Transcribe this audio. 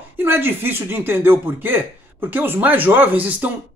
E não é difícil de entender o porquê, porque os mais jovens estão